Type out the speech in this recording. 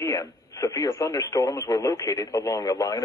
p.m., severe thunderstorms were located along a line.